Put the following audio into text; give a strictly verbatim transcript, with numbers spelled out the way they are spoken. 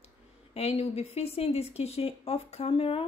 And we'll be fixing this kitchen off camera.